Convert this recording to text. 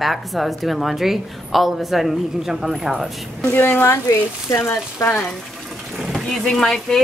Back because I was doing laundry. All of a sudden he can jump on the couch. I'm doing laundry, so much fun. Using my favorite.